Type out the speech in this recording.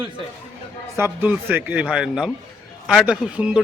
সাবদুল শেখ এই ভাইয়ের নাম। আর একটা খুব সুন্দর।